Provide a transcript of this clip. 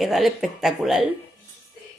Quedar espectacular.